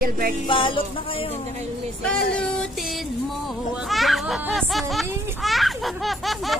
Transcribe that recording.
Gilbert. Balot na kayo. Balutin mo ako sa.